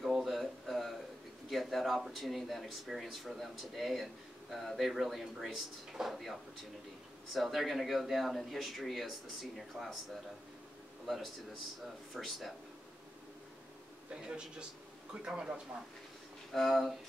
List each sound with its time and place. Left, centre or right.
0.0 s a sound: centre
1.5 s speech: centre
12.1 s speech: centre
14.1 s a man's voice: centre
16.5 s speech: centre